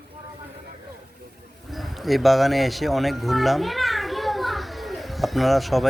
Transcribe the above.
এই বাগানে এসে অনেক ঘুরলাম। আপনারা সবাই।